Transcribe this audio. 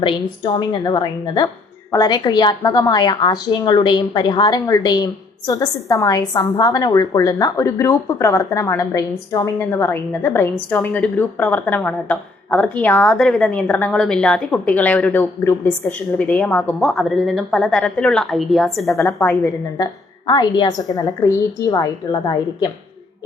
Brain storming എന്ന് പറയുന്നത്. വളരെ ക്രിയാത്മകമായ ആശയങ്ങളുടെയും പരിഹാരങ്ങളുടെയും സ്വതസിദ്ധമായ സംഭാവന ഉൾക്കൊള്ളുന്ന ഒരു ഗ്രൂപ്പ് പ്രവർത്തനമാണ് ബ്രെയിൻ സ്റ്റോമിംഗ് എന്ന് പറയുന്നത്. ബ്രെയിൻ സ്റ്റോമിംഗ് ഒരു ഗ്രൂപ്പ് പ്രവർത്തനമാണ് കേട്ടോ. അവർക്ക് യാതൊരുവിധ നിയന്ത്രണങ്ങളുമില്ലാതെ കുട്ടികളെ ഒരു ഗ്രൂപ്പ് ഡിസ്കഷനിൽ വിധേയമാകുമ്പോൾ അവരിൽ നിന്നും പലതരത്തിലുള്ള ഐഡിയാസ് ഡെവലപ്പായി വരുന്നുണ്ട്. ആ ഐഡിയാസൊക്കെ നല്ല ക്രിയേറ്റീവ് ആയിട്ടുള്ളതായിരിക്കും.